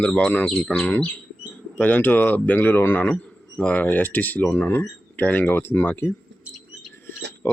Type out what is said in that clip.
అందరు బాగున్నారు అనుకుంటున్నాను. ప్రజెంట్ బెంగళూరులో ఉన్నాను, ఎస్టీసీలో ఉన్నాను. ట్రైనింగ్ అవుతుంది మాకు.